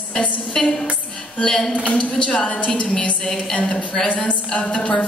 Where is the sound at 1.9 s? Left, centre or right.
Left.